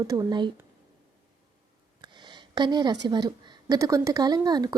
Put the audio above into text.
ఉన్నాయి. కన్యా రాశివారు గత కొంతకాలంగా అనుకూల.